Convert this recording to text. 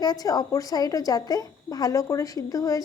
গেছে, অপর সাইডও যাতে ভালো করে সিদ্ধ হয়ে।